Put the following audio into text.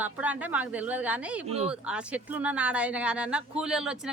అప్పుడు అంటే మాకు తెలియదు కానీ ఇప్పుడు ఆ చెట్లు ఉన్న నాడైనా కానీ అన్న కూలీలు వచ్చిన.